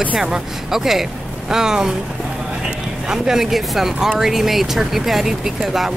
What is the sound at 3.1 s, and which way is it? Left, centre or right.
Speech, centre.